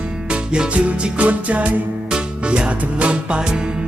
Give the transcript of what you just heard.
อย่าจู้จี้กวนใจ อย่าทำงอนไป